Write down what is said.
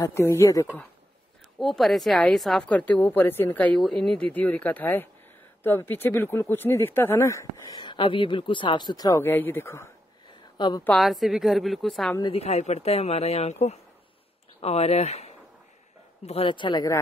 आती हूँ, ये देखो वो परे से आए साफ करते, वो परे से इनका ये इन्हीं दीदी और का था। तो अब पीछे बिल्कुल कुछ नहीं दिखता था ना, अब ये बिल्कुल साफ सुथरा हो गया है। ये देखो अब पार से भी घर बिल्कुल सामने दिखाई पड़ता है हमारा यहाँ को, और बहुत अच्छा लग रहा है।